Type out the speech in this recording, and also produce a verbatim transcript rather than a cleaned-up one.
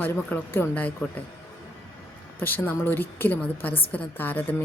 മരുമക്കളൊക്കെ ഉണ്ടായിക്കോട്ടെ, പക്ഷെ നമ്മൾ ഒരിക്കലും അത് പരസ്പരം താരതമ്യം.